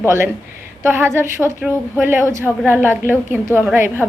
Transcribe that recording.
বলেন। তো হাজার শত্রু হলেও, ঝগড়া লাগলেও কিন্তু আমরা এভাবে।